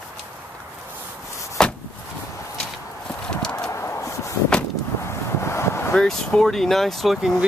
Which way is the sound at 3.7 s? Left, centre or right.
Left.